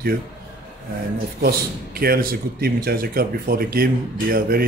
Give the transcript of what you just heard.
Year. And of course, KL is a good team. Macam saya cakap before the game, they are very